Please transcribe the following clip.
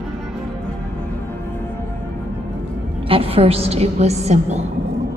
At first, it was simple.